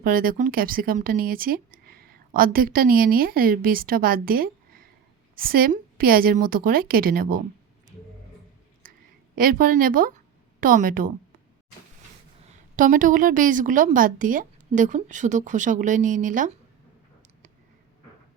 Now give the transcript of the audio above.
পরে দেখুন ক্যাপসিকামটা নিয়েছি, অর্ধেকটা নিয়ে নিয়ে এর বীজটা বাদ দিয়ে সেম পেঁয়াজের মতো করে কেটে নেব। এরপরে নেব টমেটো। টমেটোগুলোর বীজগুলো বাদ দিয়ে দেখুন শুধু খোসাগুলোই নিয়ে নিলাম।